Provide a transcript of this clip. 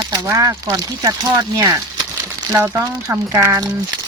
แต่ว่าก่อนที่จะทอดเนี่ย เราต้องทำการ